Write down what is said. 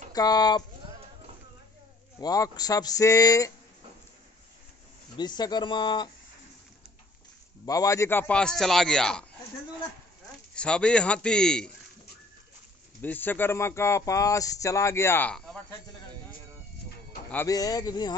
का वर्कशॉप से विश्वकर्मा बाबा जी का पास चला गया। सभी हाथी विश्वकर्मा का पास चला गया। अभी एक भी।